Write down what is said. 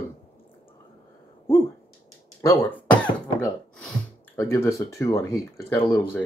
Woo. Oh, I forgot. I give this a 2 on heat. It's got a little zing.